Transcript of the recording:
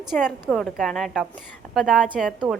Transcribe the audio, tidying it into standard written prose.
ചേർത്ത് കൊടുക്കുകയാണ് കേട്ടോ. അപ്പോൾ അതാ ചേർത്ത്.